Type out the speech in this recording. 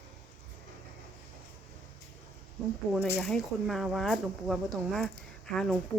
หลวงปู่นะอยากให้คนมาวัดหลวงปู่ว่าบ่ต้องมาหาหลวงปู่